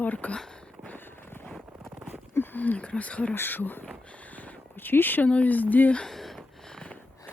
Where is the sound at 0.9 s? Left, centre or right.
Left.